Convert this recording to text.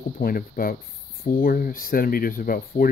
Point of about 4 centimeters, about 40